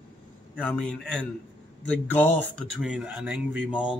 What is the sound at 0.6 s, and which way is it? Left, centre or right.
Speech, centre.